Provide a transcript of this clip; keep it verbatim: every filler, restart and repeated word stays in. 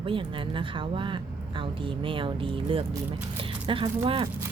ว่าอย่างนั้นนะคะว่าเอาดีไม่เอาดีเลือกดีไหมนะคะ เพราะว่า